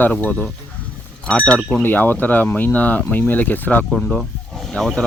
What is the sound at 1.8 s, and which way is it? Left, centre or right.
Speech, left.